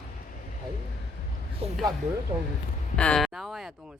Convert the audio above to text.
아니, 똥도 안 보여, 저기. 아, 나와야 똥을.